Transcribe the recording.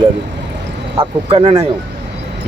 ఆ కుక్కన్న నయం.